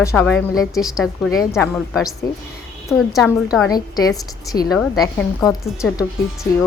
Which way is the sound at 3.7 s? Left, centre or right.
Centre.